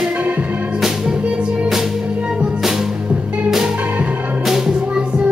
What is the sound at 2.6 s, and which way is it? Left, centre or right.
Music, centre.